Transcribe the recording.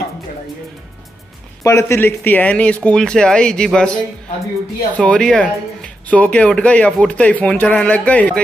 पढ़ती लिखती है नहीं, स्कूल से आई जी बस अभी उठी है, सो रही है, सो के उठ गई, अब उठते ही फोन चलाने लग गई।